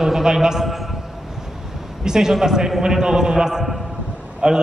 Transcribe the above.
伺います。1000勝達成おめでとうございます。